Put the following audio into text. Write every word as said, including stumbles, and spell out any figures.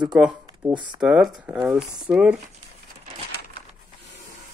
A posztert először.